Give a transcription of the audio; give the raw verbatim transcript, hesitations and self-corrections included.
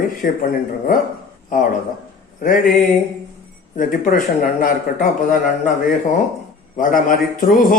Shape பண்ணிட்டுருங்க. அவ்வளோதான், ready. இந்த depression நன்னா இருக்கட்டும், அப்போ தான் நன்னா வேகும். வடை மாதிரி த்ரூ.